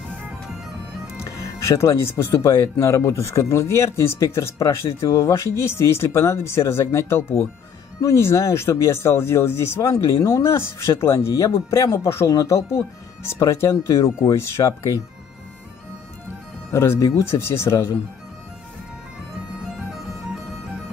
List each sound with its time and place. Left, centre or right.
1.2 s speech: left
16.7 s speech: left
19.6 s bagpipes: centre